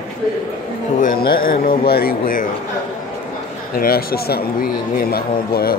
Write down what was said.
To wear nothing nobody wear. And that's just something me and my homeboy.